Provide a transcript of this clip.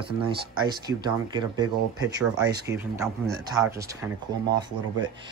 With a nice ice cube dump, get a big old pitcher of ice cubes and dump them at the top just to kind of cool them off a little bit.